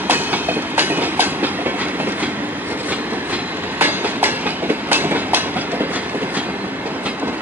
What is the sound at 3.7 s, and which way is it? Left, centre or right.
Train, right.